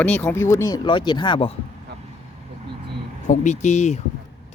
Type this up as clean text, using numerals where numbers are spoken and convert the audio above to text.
นี่ของพี่วุฒินี่175บ่ ครับ 6BG 6BG.